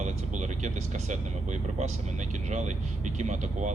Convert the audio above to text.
Але це були ракети з касетними боєприпасами, не кінжали, якими атакували.